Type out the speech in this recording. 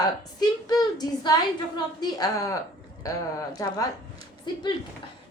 Simple design যখন আপনি যাবা সিম্পল।